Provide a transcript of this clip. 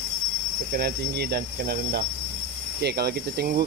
Tekanan tinggi dan tekanan rendah. Okey, kalau kita tengok.